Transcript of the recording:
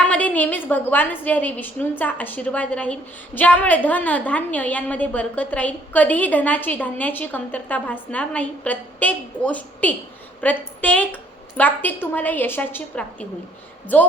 मध्ये नेहमीच भगवान श्री हरी विष्णूंचा आशीर्वाद राहील, ज्यामुळे धन धान्य यांमध्ये बरकत राहील. कधीही धनाची धान्याची कमतरता भासणार नाही. प्रत्येक गोष्टीत, प्रत्येक बाबतीत तुम्हाला यशाची प्राप्ती होईल. जो.